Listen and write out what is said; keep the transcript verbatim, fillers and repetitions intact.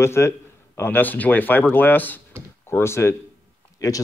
With it. Um, that's the Joy of Fiberglass. Of course, it itches.